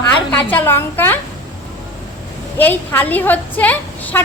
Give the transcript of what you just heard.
আর কাঁচা লঙ্কা। এই থালি হচ্ছে 60।